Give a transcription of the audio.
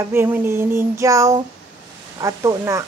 Habis meninjau, atuk nak.